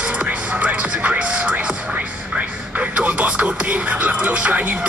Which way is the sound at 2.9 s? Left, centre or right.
Right.